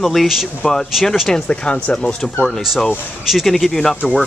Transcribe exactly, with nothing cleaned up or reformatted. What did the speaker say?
The leash, but she understands the concept most importantly, so she's gonna give you enough to work.